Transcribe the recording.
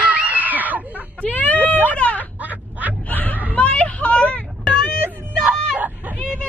Dude! My heart! That is not even.